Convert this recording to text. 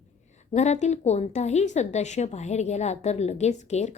घरातील कोणताही सदस्य बाहेर गेला तर लगेच केर.